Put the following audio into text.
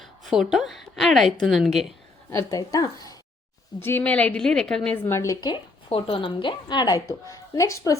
Photo add ಆಯಿತು ನನಗೆ. ಅರ್ಥ ಆಯ್ತಾ? ಜಿಮೇಲ್ ಐಡಿಲಿ ರೆಕಗ್ನೈಸ್ ಮಾಡಲಿಕ್ಕೆ ಫೋಟೋ ನಮಗೆ ಆ್ಯಡ್ ಆಯಿತು. ನೆಕ್ಸ್ಟ್.